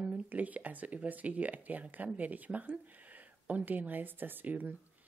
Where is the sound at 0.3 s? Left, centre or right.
Right.